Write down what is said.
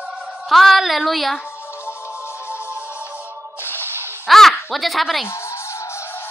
Hallelujah. Ah, what is happening?